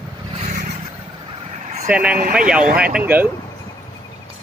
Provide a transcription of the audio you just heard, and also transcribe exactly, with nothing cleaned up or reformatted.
Xe nâng máy dầu hai tấn rưỡi.